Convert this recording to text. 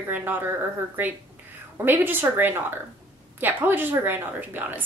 Granddaughter or her great, or maybe just her granddaughter. Yeah, probably just her granddaughter, to be honest.